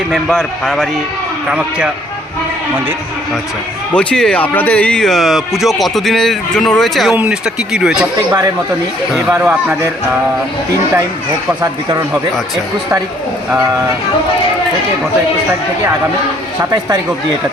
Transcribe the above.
Member ফাড়াবাড়ি Kamakhya মন্দির। আচ্ছা, বলছি আপনাদের এই পুজো কতদিনের জন্য রয়েছে, নিয়ম নিষ্ঠা কি কি রয়েছে? প্রত্যেকবারের মতনই এবারও আপনাদের 3 টাইম ভোগ প্রসাদ বিতরণ হবে। 21 তারিখ থেকে, গত 21 তারিখ থেকে আগামী 27 তারিখ অবধি এটা।